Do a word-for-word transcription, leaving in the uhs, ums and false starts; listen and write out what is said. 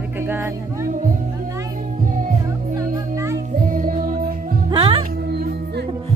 Kagana. Ha?